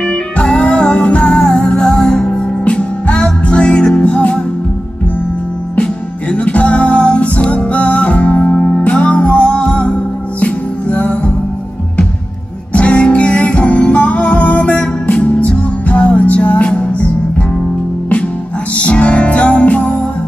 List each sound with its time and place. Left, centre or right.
0.0 s music: centre
6.2 s music: left
12.7 s music: left
18.8 s music: left